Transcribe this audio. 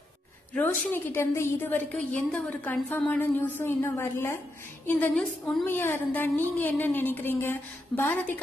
ரோஷினி கிட்ட இருந்து இது வரைக்கும் எந்த ஒரு கன்ஃபார்மான நியூஸும் இன்னும் வரல. இந்த நியூஸ் உண்மையா இருந்தா நீங்க என்ன நினைக்கிறீங்க? பாரதி.